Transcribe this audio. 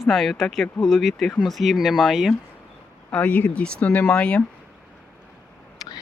Знаю, так як в голові тих мозгів немає, а їх дійсно немає.